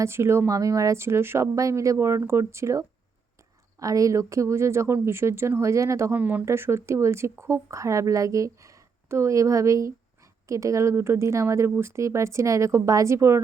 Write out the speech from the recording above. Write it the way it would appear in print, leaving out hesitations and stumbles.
ছিল, মামিমারা ছিল, সবাই মিলে বরণ করছিল। আর এই লক্ষ্মী পুজো যখন বিসর্জন হয়ে যায় না, তখন মনটা সত্যি বলছি খুব খারাপ লাগে। তো এভাবেই কেটে গেল দুটো দিন আমাদের, বুঝতেই পারছি না। এই দেখো বাজি পোড়ানো।